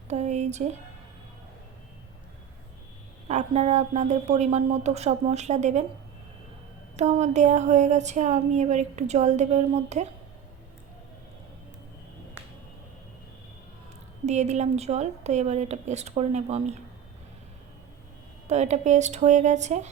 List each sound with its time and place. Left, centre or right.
0.1 s a woman's voice: right
3.2 s a woman's voice: right
6.9 s a woman's voice: right
14.3 s a woman's voice: right
18.4 s a woman's voice: right